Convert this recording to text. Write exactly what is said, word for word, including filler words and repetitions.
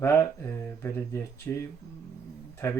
Və e, belə deyək ki, təbii.